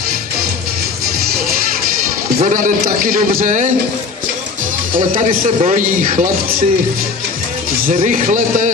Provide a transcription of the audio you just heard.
Voda jde taky dobře, ale tady se bojí chlapci. Zrychlete.